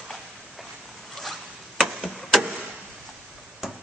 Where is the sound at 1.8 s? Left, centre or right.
Centre.